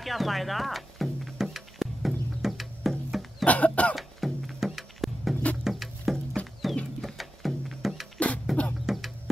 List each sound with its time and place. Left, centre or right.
0.0 s music: centre
3.1 s cough: centre
3.4 s cough: left
3.9 s music: centre
5.3 s bird: left
5.6 s music: centre